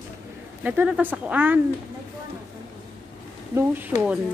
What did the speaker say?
Dito na ta sa kuan. Lotion.